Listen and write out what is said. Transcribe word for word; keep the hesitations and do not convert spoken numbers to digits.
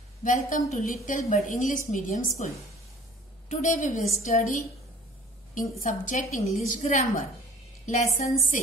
Welcome to Little Bird English Medium School. Today we will study in subject English Grammar, Lesson six.